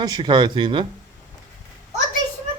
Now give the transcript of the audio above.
Şikayeti yine? O dişimi.